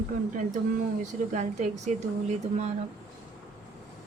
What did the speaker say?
ఉంటుంటే దుమ్ము, విసురు గాలితో ఎగిసే ధూళి, దుమారం.